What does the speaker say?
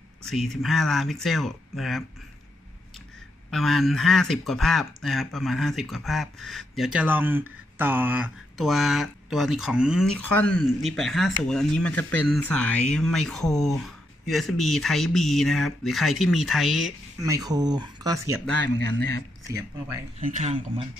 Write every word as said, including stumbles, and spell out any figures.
สี่สิบห้า ล้านพิกเซลนะครับ ประมาณ ห้าสิบ กว่าภาพนะครับ ประมาณ ห้าสิบ กว่าภาพ เดี๋ยวจะลองต่อตัวตัวของ Nikon ดี แปดห้าศูนย์ อันนี้มันจะเป็นสาย micro USB Type B นะครับ หรือใครที่มี Type Micro ก็เสียบได้เหมือนกันนะครับ เสียบเข้าไปข้างๆของมัน